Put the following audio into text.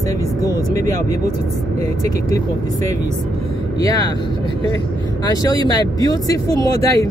Service goes. Maybe I'll be able to take a clip of the service. Yeah. And show you my beautiful mother in.